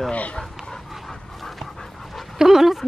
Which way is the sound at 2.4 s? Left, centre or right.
Centre.